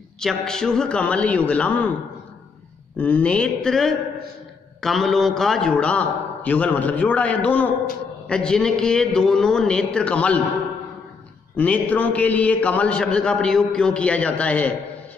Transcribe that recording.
चक्षुः कमल युगलम, नेत्र कमलों का जोड़ा, युगल मतलब जोड़ा या दोनों, जिनके दोनों नेत्र कमल। नेत्रों के लिए कमल शब्द का प्रयोग क्यों किया जाता है?